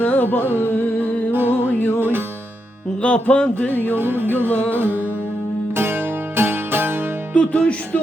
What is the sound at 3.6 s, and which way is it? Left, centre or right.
Music, left.